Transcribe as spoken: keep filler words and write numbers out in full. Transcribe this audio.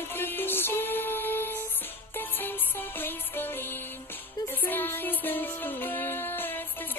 Fishes that swim so gracefully. The sky is full of birds. The